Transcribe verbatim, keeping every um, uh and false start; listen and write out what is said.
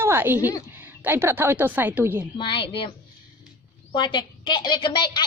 ว่าอีก็ไอ้ประเทาไอ้ตัวใส่ตู้เย็น ไม่เวียกว่าจะแกะเวียกระเบก.